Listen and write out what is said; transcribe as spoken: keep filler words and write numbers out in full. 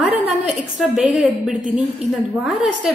ವಾರ ನಾನು ಎಕ್ಸ್ಟ್ರಾ ಬೇಗ ಎದ್ಬಿಡ್ತೀನಿ, ಇನ್ನೊಂದು ವಾರ ಅಷ್ಟೇ.